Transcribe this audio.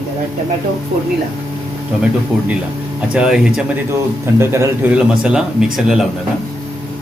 त्याला टमॅटो फोडणीला. टोमॅटो फोडणीला. अच्छा, ह्याच्यामध्ये तो थंड करायला ठेवलेला मसाला मिक्सरला लावणार ना?